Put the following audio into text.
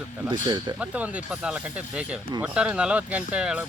ಬಿಸಿ ಇರುತ್ತೆ. ಮತ್ತೆ ಒಂದು 24 ಗಂಟೆ ಬೇಕೇ ಬೇಕು. ಒಟ್ಟಾರೆ 40 ಗಂಟೆ ಒಳಗೆ.